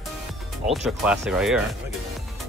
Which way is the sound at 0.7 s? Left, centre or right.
Centre.